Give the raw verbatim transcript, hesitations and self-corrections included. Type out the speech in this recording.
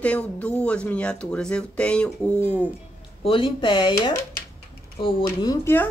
Tenho duas miniaturas. Eu tenho o Olimpeia, ou Olímpia.